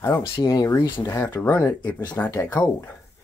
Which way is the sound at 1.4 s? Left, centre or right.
Left.